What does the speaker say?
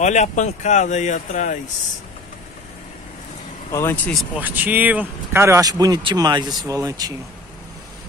Olha a pancada aí atrás. Volante esportivo. Cara, eu acho bonito demais esse volantinho.